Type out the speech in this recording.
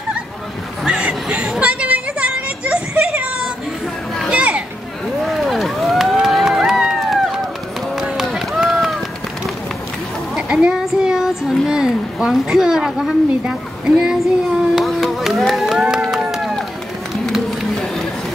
많이 많이 사랑해주세요. 예. 네, 안녕하세요. 저는 왕크라고 합니다. 안녕하세요.